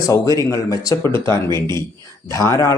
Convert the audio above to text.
സൗകര്യങ്ങൾ മെച്ചപ്പെടുത്താൻ വേണ്ടി ധാരാളം.